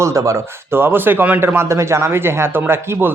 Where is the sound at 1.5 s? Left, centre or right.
Right.